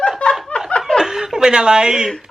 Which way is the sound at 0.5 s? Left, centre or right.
Left.